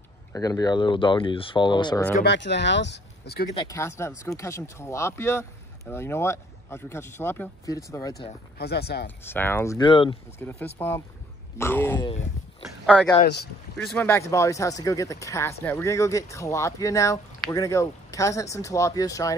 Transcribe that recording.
They're gonna be our little doggies, follow us around. Let's go back to the house. Let's go get that cast net. Let's go catch some tilapia. And you know what? After we catch a tilapia, feed it to the red tail. How's that sound? Sounds good. Let's get a fist pump. Yeah. All right, guys. We just went back to Bobby's house to go get the cast net. We're gonna go get tilapia now. We're gonna go cast net some tilapia, shine.